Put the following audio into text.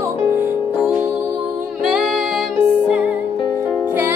Ou menm sèl.